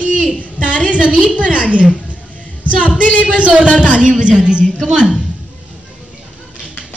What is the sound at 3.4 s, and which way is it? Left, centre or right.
A woman's voice, right.